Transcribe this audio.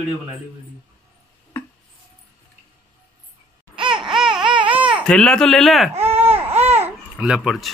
Video बना ली, video. थैला तो ले ले, ले पर्च।